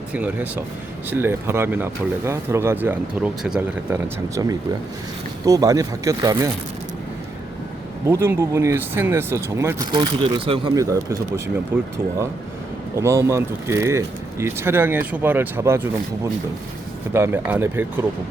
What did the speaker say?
세팅을 해서 실내에 바람이나 벌레가 들어가지 않도록 제작을 했다는 장점이 있고요. 또 많이 바뀌었다면 모든 부분이 스테인레스 정말 두꺼운 소재를 사용합니다. 옆에서 보시면 볼트와 어마어마한 두께의 이 차량의 쇼바를 잡아주는 부분들, 그 다음에 안에 벨크로.